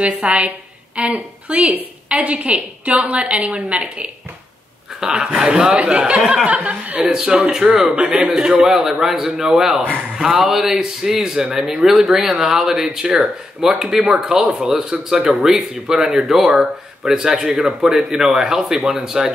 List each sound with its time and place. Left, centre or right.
0.0 s a woman's voice: right
5.0 s a woman's voice: centre
8.3 s speech: centre
9.8 s speech: right
10.2 s speech: centre